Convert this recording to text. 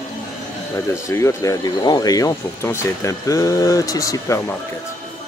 هذا الزيوت، des grands rayons، pourtant c'est un petit supermarket.